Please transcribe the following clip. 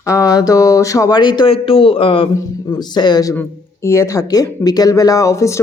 তো সবারই তো একটু ইয়ে থাকে, বিকেলবেলা অফিস।